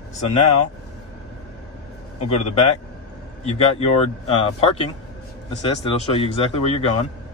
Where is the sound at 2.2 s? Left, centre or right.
Centre.